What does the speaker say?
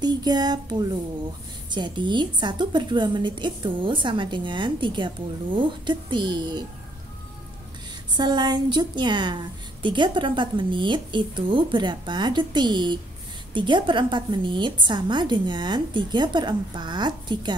30. Jadi 1/2 menit itu sama dengan 30 detik. Selanjutnya, 3/4 menit itu berapa detik? 3/4 menit sama dengan 3/4 dikali